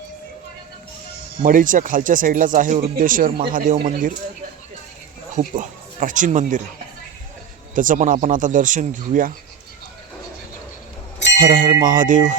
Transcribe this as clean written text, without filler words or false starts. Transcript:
मढीच्या खालच्या साईडलाच आहे वृद्धेश्वर महादेव मंदिर. खूप प्राचीन मंदिर आहे, त्याचं पण आपण आता दर्शन घेऊया. हर हर महादेव.